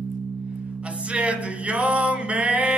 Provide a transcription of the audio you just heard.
I said the young man.